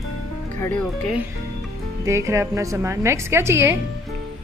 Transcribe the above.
खड़े होके देख रहा है अपना सामान। मैक्स क्या चाहिए?